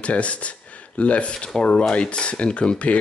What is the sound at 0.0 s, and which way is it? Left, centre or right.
Speech, left.